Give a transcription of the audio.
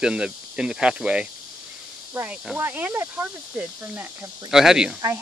In the pathway. Right. Well, and I've harvested from that comfrey. Oh, have you? I